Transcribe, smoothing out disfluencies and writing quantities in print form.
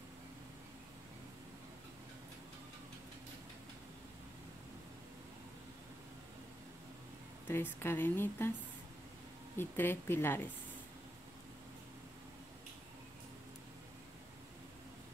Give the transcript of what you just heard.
Tres cadenitas y tres pilares.